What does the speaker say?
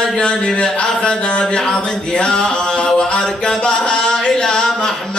جانبه، أخذ بعضدها وأركبها إلى محمل.